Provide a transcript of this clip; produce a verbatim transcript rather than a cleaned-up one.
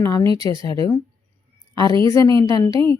Nominate చేశాడు. ఆ reason ఏంటంటే.